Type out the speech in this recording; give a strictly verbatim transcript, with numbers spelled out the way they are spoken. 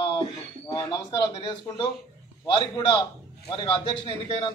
నమస్కారాలు తెలియజేసుకుంటూ వారికి కూడా వారి అధ్యక్షుని ఎన్నికైన.